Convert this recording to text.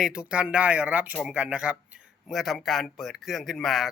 ทุกท่านได้รับชมกันนะครับ เมื่อทำการเปิดเครื่องขึ้นมา